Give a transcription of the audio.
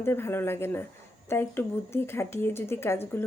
ভালো লাগে না। তাই একটু বুদ্ধি খাটিয়ে যদি কাজগুলো।